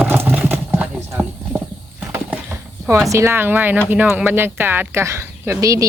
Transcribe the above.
ตัดเองเช้านี้ เพราะว่าสิล้างไว้เนาะพี่น้อง บรรยากาศก็แบบดี